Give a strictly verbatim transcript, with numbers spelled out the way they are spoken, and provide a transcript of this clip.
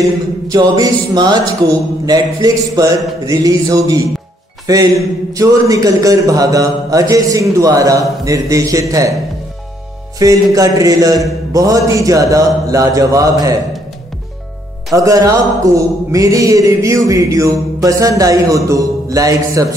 Film चौबीस मार्च को Netflix पर रिलीज होगी। फिल्म चोर निकलकर भागा अजय सिंह द्वारा निर्देशित है। फिल्म का ट्रेलर बहुत ही ज़्यादा लाजवाब है। अगर आपको मेरी ये रिव्यू वीडियो पसंद आई हो तो लाइक, सब्सक्राइब।